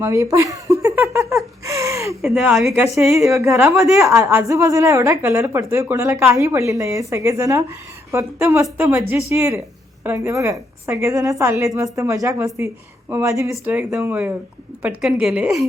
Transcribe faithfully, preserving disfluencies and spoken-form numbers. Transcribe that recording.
मग मी पण एकदम आम्ही कसेही घरामध्ये आ- आजूबाजूला एवढा कलर पडतोय, कोणाला काही पडलेलं नाही आहे. सगळेजण फक्त मस्त मजेशीर रंग बघा, सगळेजण चाललेत मस्त मजाक मस्ती. मग माझे मिस्टर एकदम अ, पटकन गेले.